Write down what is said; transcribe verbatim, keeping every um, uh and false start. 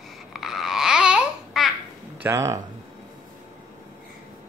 John.